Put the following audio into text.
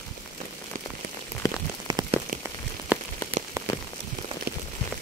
(no speech)